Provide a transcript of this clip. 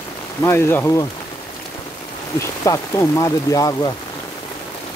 Mas a rua está tomada de água.